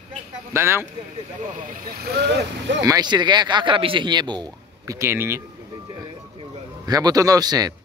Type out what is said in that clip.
Dá não? Mas você quer aquela bezerrinha é boa. Pequenininha. Já botou 900.